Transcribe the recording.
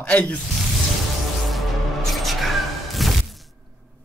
É isso.